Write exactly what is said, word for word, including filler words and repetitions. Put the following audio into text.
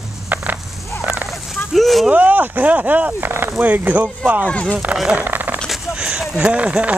Oh, wait, go find.